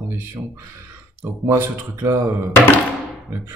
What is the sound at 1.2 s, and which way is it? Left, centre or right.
Speech, right.